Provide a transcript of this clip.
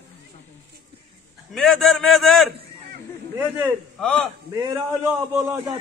মেয়েদের মেয়েদের মেয়েদের, হ্যাঁ, মেয়েরা হলো অবলা।